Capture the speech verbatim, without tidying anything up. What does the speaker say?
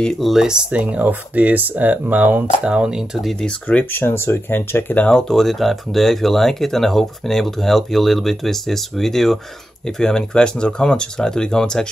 Listing of this uh, mount down into the description so you can check it out, order it right from there if you like it. And I hope I've been able to help you a little bit with this video. If you have any questions or comments, just write to the comment section.